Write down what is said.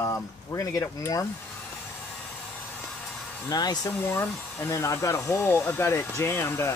We're gonna get it warm, nice and warm, and then I've got a hole, I've got it jammed.